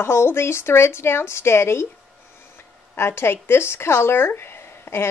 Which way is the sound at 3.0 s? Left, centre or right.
Left.